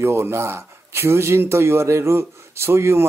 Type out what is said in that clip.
ような求人と言われるそういう。